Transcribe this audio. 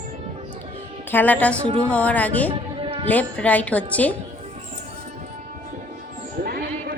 খেলাটা শুরু হওয়ার আগে লেফট রাইট হচ্ছে।